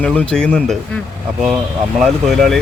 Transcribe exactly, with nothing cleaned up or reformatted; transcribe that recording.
ചെയ്യുന്നുണ്ട്. അപ്പോൾ നമ്മളാൽ തൊഴിലാളി.